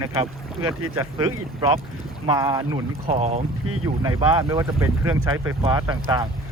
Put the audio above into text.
นะครับ เพื่อที่จะซื้ออิฐบล็อกมาหนุนของที่อยู่ในบ้านไม่ว่าจะเป็นเครื่องใช้ไฟฟ้าต่างๆ